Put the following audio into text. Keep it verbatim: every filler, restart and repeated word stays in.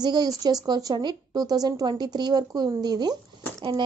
ఈజీగా యూస్ చేసుకోవచ్చు అండి. Two thousand twenty three వరకు ఉంది ఇది. అండ్.